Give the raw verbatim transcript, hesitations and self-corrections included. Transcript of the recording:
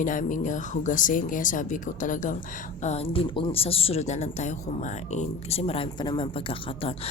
Naming uh, hugasin. Kaya sabi ko talagang uh, hindi, sa susunod na lang tayo kumain kasi marami pa naman pagkakataon.